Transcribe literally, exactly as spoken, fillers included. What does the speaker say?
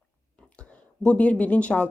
Bu bir bilinçaltı.